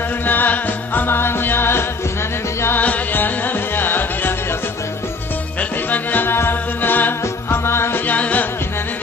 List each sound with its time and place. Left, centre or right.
0.2 s music: left
2.8 s music: left
5.6 s music: left
8.1 s music: left